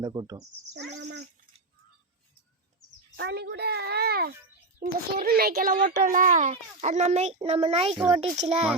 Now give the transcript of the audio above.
கொட்டும். பண்ணி கூட இந்த தெரு நாய்க்கெல்லாம் ஓட்டோம்ல, அது நம்ம நாய்க்கு ஓட்டிச்சுல.